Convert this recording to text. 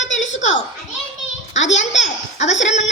తెలుసుకో. అది అంతే. అవసరం.